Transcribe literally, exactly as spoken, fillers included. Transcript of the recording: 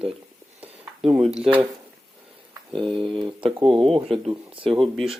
Думаю, для е, такого огляду цього більше.